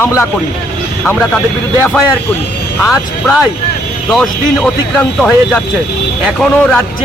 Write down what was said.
মামলা করি, আমরা তাদের বিরুদ্ধে এফআইআর করি। আজ প্রায় 10 দিন অতিক্রান্ত হয়ে যাচ্ছে, এখনও রাজ্যে।